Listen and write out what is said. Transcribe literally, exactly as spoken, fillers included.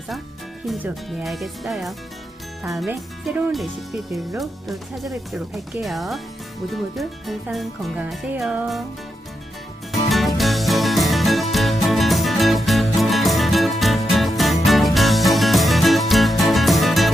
힘 좀 내야겠어요. 다음에 새로운 레시피들로 또 찾아뵙도록 할게요. 모두 모두 항상 건강하세요.